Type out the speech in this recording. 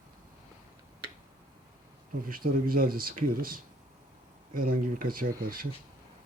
Papuçları güzelce sıkıyoruz. Herhangi bir kaçağa karşı.